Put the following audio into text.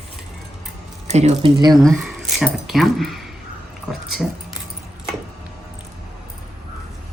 കരുവേപ്പിന്റെ ഒന്ന് ചതയ്ക്കാം കുറച്ച്.